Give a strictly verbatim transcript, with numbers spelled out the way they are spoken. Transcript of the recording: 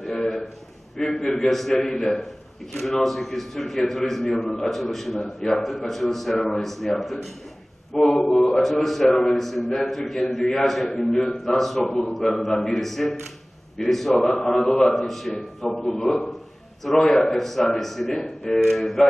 E, büyük bir gösteriyle iki bin on sekiz Türkiye Turizm Yılı'nın açılışını yaptık, açılış seremonisini yaptık. Bu açılış seremonisinde Türkiye'nin dünyaca ünlü dans topluluklarından birisi, birisi olan Anadolu Ateşi topluluğu Troya efsanesini e, gayet